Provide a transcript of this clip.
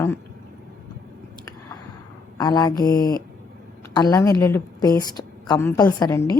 అలాగే అల్లం వెల్లుల్లి పేస్ట్ కంపల్సరీ అండి.